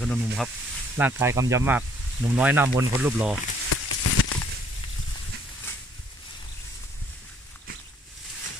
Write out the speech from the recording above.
คนหนุ่มครับ ร่างกายกำยำมาก หนุ่มน้อยหน้ามนต์คนรูปหล่อ